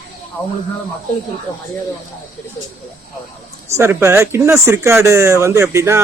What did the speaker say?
அவங்களுக்கு மேலே மக்களுக்கு இருக்கிற மரியாதை வந்து நாங்கள் கெடுக்க விரும்பல. அதனால. சார், இப்போ கின்னஸ் ரெக்கார்டு வந்து எப்படின்னா